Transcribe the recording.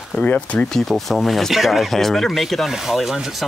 We have three people filming a guy hammering. This better make it on the Polylens at some